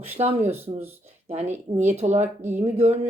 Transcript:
Hoşlanmıyorsunuz. Yani niyet olarak iyi mi görünüyor?